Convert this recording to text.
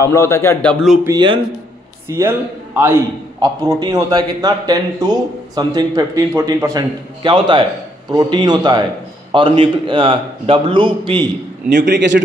Formula होता है क्या, WPNCLI। और प्रोटीन होता है कितना, 10 to something 15-14% क्या होता है, प्रोटीन होता है। और WP nucleic acid.